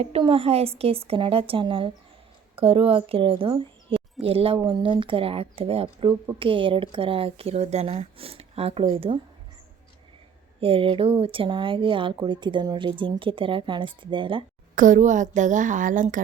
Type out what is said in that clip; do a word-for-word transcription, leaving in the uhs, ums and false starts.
To Maha S K S Kannada channel. ಕರು ಹಾಕಿರೋದು ಎಲ್ಲ ಒಂದೊಂದು ಕರ ಹಾಕ್ತವೆ. ಅಪರೂಪಕ್ಕೆ ಎರಡು ಕರ ಹಾಕಿರೋ ದನ ಆಕಳು ಇದು. ಎರಡು ಚೆನ್ನಾಗಿ ಹಾಲು ಕುಡಿತಿದ್ದಾವೆ ನೋಡ್ರಿ, ಜಿಂಕೆ ಥರ ಕಾಣಿಸ್ತಿದೆ ಅಲ್ಲ. ಕರು ಹಾಕಿದಾಗ ಹಾಲಂಕ.